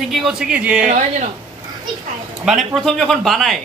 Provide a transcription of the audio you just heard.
Thinking হচ্ছে কি যে মানে প্রথম যখন বানায়।